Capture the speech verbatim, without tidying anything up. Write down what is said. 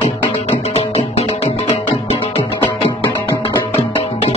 (no speech)